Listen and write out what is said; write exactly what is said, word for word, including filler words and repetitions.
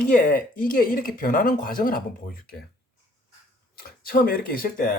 이게 이게 이렇게 변하는 과정을 한번 보여줄게. 처음에 이렇게 있을 때.